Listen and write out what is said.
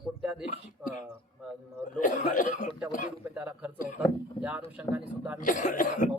कोट्याधीश लोक झालेले आहेत, कोट्यावधी रुपये त्याला खर्च होतात. या अनुषंगाने सुद्धा आम्ही.